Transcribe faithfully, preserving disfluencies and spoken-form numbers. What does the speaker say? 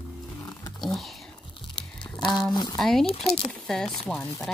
Um, I only played the first one, but